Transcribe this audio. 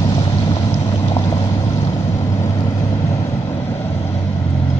(no speech)